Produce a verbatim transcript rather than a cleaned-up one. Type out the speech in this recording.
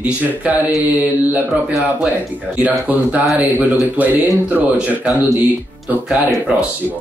Di cercare la propria poetica, di raccontare quello che tu hai dentro cercando di toccare il prossimo.